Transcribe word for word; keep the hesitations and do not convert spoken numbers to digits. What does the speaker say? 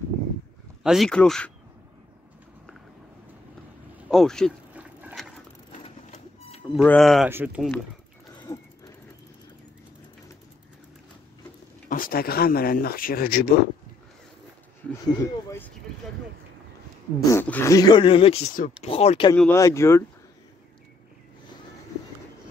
Vas-y, cloche. Oh shit. Bruh, je tombe. Instagram, Alan Marc Dubois. On va esquiver le camion. Je rigole, le mec il se prend le camion dans la gueule.